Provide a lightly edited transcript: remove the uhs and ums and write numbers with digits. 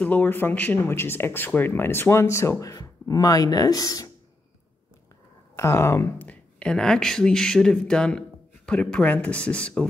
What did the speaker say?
The lower function, which is x squared minus 1, so minus, and I actually should have put a parenthesis over.